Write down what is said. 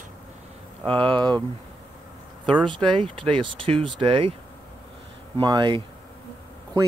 Thursday. Today is Tuesday. My queen.